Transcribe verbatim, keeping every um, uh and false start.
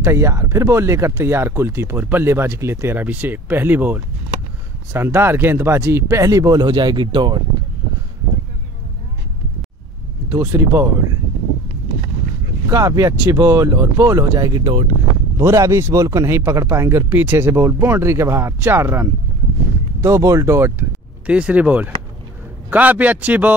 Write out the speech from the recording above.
तैयार, फिर बॉल लेकर तैयार कुलदीप और बल्लेबाजी के लिए तैयार अभिषेक। पहली बॉल शानदार गेंदबाजी, पहली बॉल हो जाएगी डॉट। दूसरी बॉल काफी अच्छी बॉल और बॉल हो जाएगी डॉट। भूरा भी इस बॉल को नहीं पकड़ पाएंगे और पीछे से बॉल बाउंड्री के बाहर, चार रन, दो बॉल डॉट। तीसरी बॉल काफी अच्छी बॉल।